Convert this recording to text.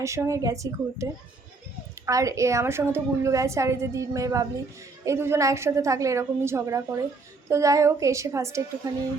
সঙ্গে গেছি ঘুরতে। আর আমার সঙ্গে তো গুল্লু গেছে, আর এই যে দির মেয়ে বাবলি, এই দুজন একসাথে থাকলে এরকমই ঝগড়া করে। তো যাই হোক, এসে ফার্স্টে একটুখানি।